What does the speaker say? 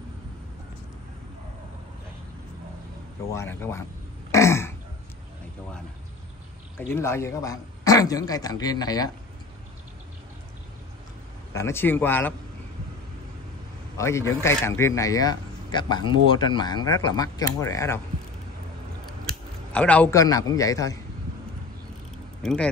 Cho qua nè các bạn. Này cho qua nè. Cái dính lợi gì các bạn? Những cây tàn riêng này á là nó xuyên qua lắm. Bởi vì những cây tàn riêng này á, các bạn mua trên mạng rất là mắc chứ không có rẻ đâu. Ở đâu kênh nào cũng vậy thôi. Những cây.